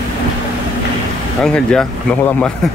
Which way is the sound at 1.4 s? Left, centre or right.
Centre.